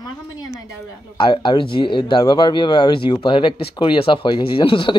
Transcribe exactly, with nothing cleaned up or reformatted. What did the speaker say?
আৰু যি দাউৰিব পাৰিবি আৰু যি সোপাহে প্ৰেক্টিচ কৰি আছা, ভয় খাইছি জানো।